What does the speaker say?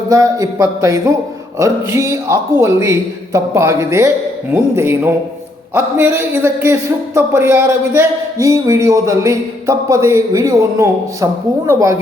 25 ಅರ್ಜಿ ಹಾಕುವಲ್ಲಿ ತಪ್ಪಾಗಿದೆ, ಮುಂದೇನು? ಆತ್ಮೀಯರೇ, ಇದಕ್ಕೆ ಸೂಕ್ತ ಪರಿಹಾರವಿದೆ ಈ ವಿಡಿಯೋದಲ್ಲಿ. ತಪ್ಪದೇ ವಿಡಿಯೋವನ್ನು ಸಂಪೂರ್ಣವಾಗಿ.